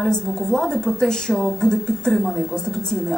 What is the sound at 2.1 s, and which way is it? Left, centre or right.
Speech, centre.